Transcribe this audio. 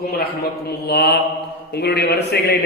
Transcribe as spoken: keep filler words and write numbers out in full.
ரஹ்மக்குமுல்லாஹ். உங்களுடைய வரிசைகளை.